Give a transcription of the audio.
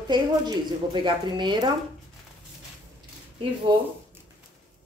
Tem rodízio, eu vou pegar a primeira e vou.